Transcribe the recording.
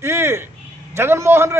ఈ జగన్మోహన్